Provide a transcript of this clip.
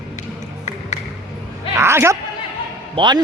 ครับ บอล